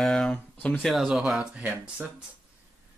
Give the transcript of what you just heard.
Som ni ser här så har jag ett headset.